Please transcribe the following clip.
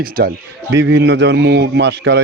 Mixed ডাল বিভিন্ন যেমন মুগ, মাসকালাই।